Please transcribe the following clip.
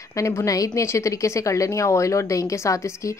मैंने भुनाई इतनी अच्छे तरीके से कर लेनी है ऑयल और दही के साथ इसकी।